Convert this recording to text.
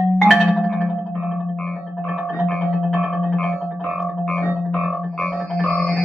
(no speech)